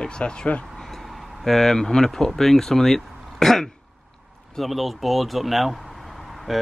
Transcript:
Etc. I'm going to bring some of those boards up now.